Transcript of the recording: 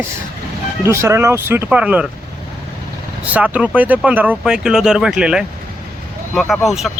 दुसरं नाव sweet corner, 7 रुपये ते 15 रुपये किलो दर भेटलेला आहे. मका पाहू शकता.